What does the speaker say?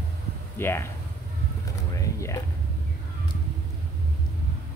Dạ. Bộ rễ dạ.